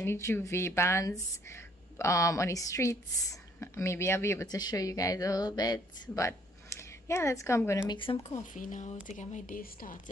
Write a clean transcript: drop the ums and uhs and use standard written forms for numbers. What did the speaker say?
Any J'ouvert bands on the streets. Maybe I'll be able to show you guys a little bit, but yeah, let's go. I'm gonna make some coffee now to get my day started.